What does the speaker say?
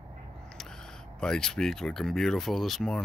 Pikes Peak looking beautiful this morning.